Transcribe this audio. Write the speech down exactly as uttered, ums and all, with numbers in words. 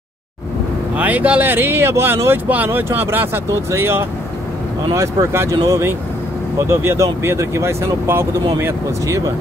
Aí, galerinha, boa noite, boa noite, um abraço a todos aí, ó. Ó nós por cá de novo, hein? Rodovia Dom Pedro aqui vai sendo o palco do momento, positiva.